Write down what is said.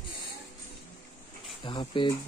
यहाँ पे।